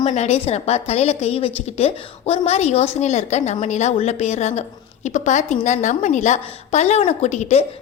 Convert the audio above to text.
நம்ம நடேசனப்பா தலையில் கை வச்சுக்கிட்டு ஒரு மாதிரி யோசனையில் இருக்க நம்ம நிலா உள்ளே போயிடுறாங்க. இப்போ பார்த்தீங்கன்னா நம்ம நிலா பல்லவனை கூட்டிக்கிட்டு